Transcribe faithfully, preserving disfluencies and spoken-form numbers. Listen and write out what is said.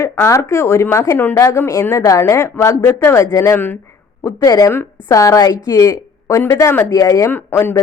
ആർക്ക് ഒരു മകൻ ഉണ്ടാകും എന്നതാണ് വാഗ്ദത്ത വചനം? ഉത്തരം സാറായിക്ക്. ഒൻപതാം അധ്യായം ഒൻപത്.